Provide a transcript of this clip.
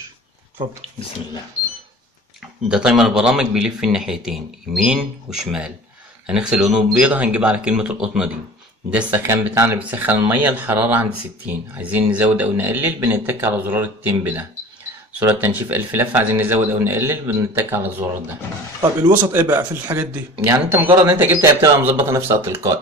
اتفضل. بسم الله. ده timer البرامج بيلف الناحيتين يمين وشمال. هنغسل هدوم بيضة، هنجيب على كلمة القطنة دي. ده السخان بتاعنا بيسخن المية، الحرارة عند 60. عايزين نزود أو نقلل بنتك على زرار ال temp ده. سرعة تنشيف 1000 لفة، عايزين نزود أو نقلل بنتك على الزرار ده. طب الوسط إيه بقى في الحاجات دي؟ يعني أنت مجرد إن أنت جبتها بتبقى مظبطة نفسها تلقائي.